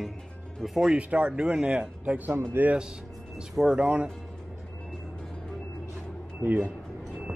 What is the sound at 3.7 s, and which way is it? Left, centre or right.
Speech, right.